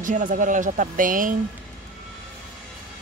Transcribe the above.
Mas agora ela já tá bem.